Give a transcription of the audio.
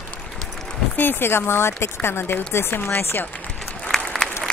選手が回ってきたので映しましょう。